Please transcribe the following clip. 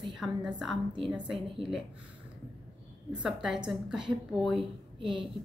Ham na ja am tin asei in ahile, Saptai chun, kahepoi, ipi